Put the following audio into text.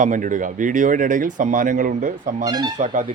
Comment ഇടുക. വീഡിയോയുടെ ഇടയിൽ സമ്മാനങ്ങളുണ്ട്. സമ്മാനം മിസ്സാക്കാതിരിക്കുക.